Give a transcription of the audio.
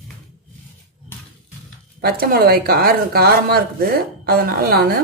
பச்சை மிளகாய் காரமாக இருக்குது, அதனால் நான்